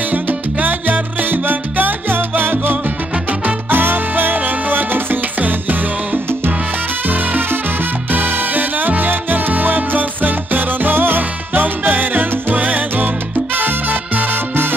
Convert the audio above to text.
Calle arriba, calle abajo. Ah, pero luego sucedió que nadie en el pueblo se enteró, no, dónde era el fuego.